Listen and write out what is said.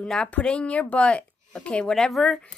Do not put it in your butt. Okay, whatever.